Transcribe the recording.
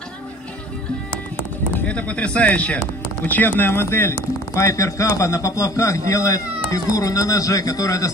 Это потрясающе. Учебная модель Piper Cub на поплавках делает фигуру на ноже, которая